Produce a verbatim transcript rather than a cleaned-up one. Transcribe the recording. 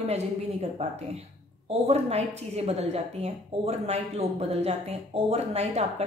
Imagine भी नहीं कर पाते हैं। ओवरनाइट चीज़ें बदल जाती हैं, ओवरनाइट लोग बदल जाते हैं, ओवरनाइट आपका।